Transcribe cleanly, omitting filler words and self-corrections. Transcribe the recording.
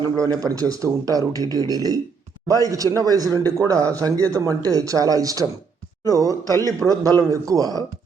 లోనే పనిచేస్తూ ఉంటారు టీటీడీలో. అబ్బాయికి చిన్న వయసు నుండి కూడా సంగీతం అంటే చాలా ఇష్టం. తల్లి ప్రోద్బలం ఎక్కువ.